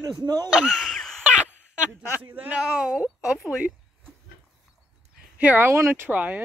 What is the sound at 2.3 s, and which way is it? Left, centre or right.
Speech, right.